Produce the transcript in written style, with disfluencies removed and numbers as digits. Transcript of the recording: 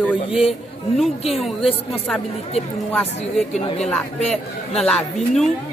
Yo ye, nou gen yon responsabilite pou nou asire ke nou gen lapè nan lavi nou.